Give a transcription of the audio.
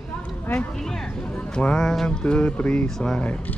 Ay. 1, 2, 3, smile.